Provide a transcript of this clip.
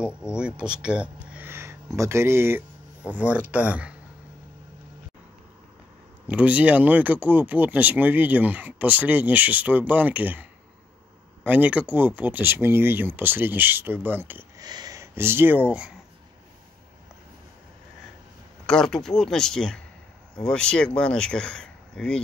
Выпуска батареи Варта. Друзья, ну и какую плотность мы видим в последней шестой банке? А никакую плотность мы не видим в последней шестой банке. Сделал карту плотности во всех баночках. Видим.